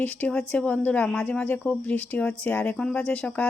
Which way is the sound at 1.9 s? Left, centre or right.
Left.